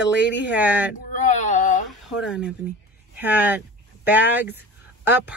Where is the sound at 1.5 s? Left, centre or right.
Left.